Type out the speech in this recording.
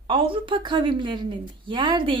Avrupa kavimlerinin yer